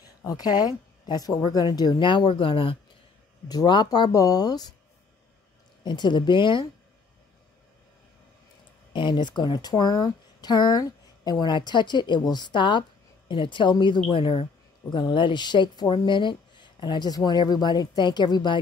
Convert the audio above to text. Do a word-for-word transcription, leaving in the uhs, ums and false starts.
Okay, that's what we're gonna do. Now we're gonna drop our balls into the bin, and it's gonna turn, turn, and when I touch it, it will stop, and it'll tell me the winner. We're gonna let it shake for a minute, and I just want everybody to thank everybody.